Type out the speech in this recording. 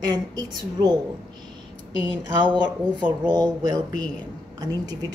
and its role in our overall well-being and individual.